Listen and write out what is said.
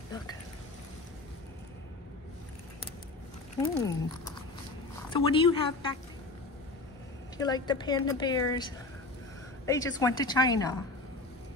Look. So what do you have back there? Do you like the panda bears? They just went to China.